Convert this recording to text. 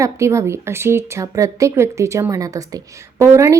प्राप्ती व्हावी अशी इच्छा प्रत्येक व्यक्तीच्या मनात असते. पौराणिक.